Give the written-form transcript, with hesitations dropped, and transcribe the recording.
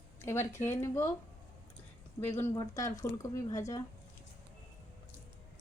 এবার খেয়ে নেব বেগুন ভর্তা আর ফুলকপি ভাজা।